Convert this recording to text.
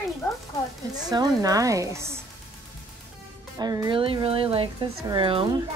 It's so nice. I really, really like this room.